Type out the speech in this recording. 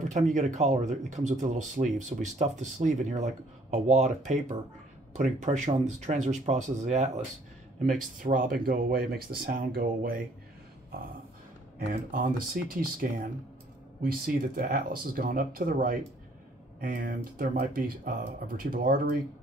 Every time you get a collar, it comes with a little sleeve. So we stuff the sleeve in here like a wad of paper, putting pressure on the transverse process of the atlas. It makes the throbbing go away. It makes the sound go away. And on the CT scan, we see that the atlas has gone up to the right, and there might be a vertebral artery.